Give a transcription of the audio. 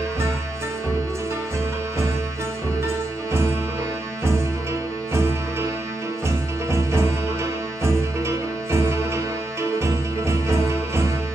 (no speech)